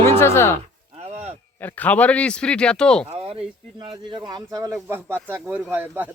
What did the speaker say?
মমিন চাচা, এর খাবারের স্পিরিট এত? খাবারের স্পিড মানে যেরকম আম ছাগলের বাচ্চা গরু খায়।